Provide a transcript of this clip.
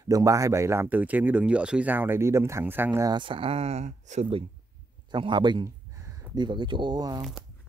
Đường 327 làm từ trên cái đường nhựa Suối Giao này đi đâm thẳng sang xã Sơn Bình, sang Hòa Bình, đi vào cái chỗ.